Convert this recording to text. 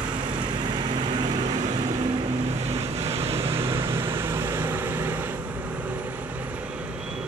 (no speech)